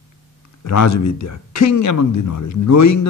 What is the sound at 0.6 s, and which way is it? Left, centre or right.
Speech, left.